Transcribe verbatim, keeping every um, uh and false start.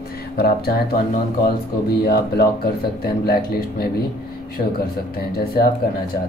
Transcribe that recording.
और आप चाहें तो अननोन कॉल्स को भी आप ब्लॉक कर सकते हैं, ब्लैक लिस्ट में भी शो कर सकते हैं, जैसे आप करना चाहते हैं।